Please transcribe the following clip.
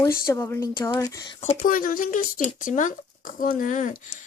보이시죠, 마블링 결. 거품이 좀 생길 수도 있지만 그거는.